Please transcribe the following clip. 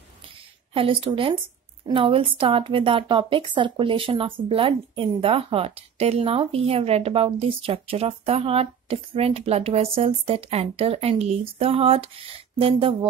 Hello students, now we'll start with our topic, circulation of blood in the heart. Till now we have read about the structure of the heart, different blood vessels that enter and leave the heart, then the